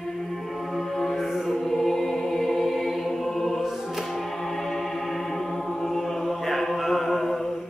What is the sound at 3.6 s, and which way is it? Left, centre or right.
Music, centre.